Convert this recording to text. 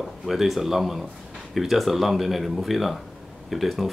Whether it's a lump or not. If it's just a lump, then I remove it lah. If there's no